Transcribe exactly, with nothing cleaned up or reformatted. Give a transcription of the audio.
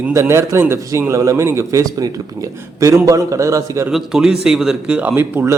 இந்த நேரத்தில் இந்த விஷயங்கள் எல்லாமே நீங்கள் ஃபேஸ் பண்ணிட்டு இருப்பீங்க. பெரும்பாலும் கடகராசிக்காரர்கள் தொழில் செய்வதற்கு அமைப்பு உள்ள.